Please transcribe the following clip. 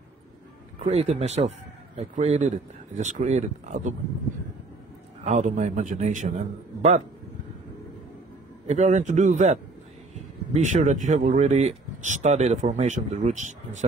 Created myself. I created it. I just created out of my imagination. But if you are going to do that, be sure that you have already studied the formation of the roots in